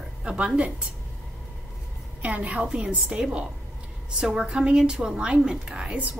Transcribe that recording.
Abundant and healthy and stable. So we're coming into alignment, guys.